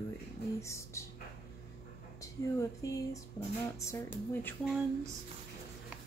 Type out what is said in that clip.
At least two of these, but I'm not certain which ones.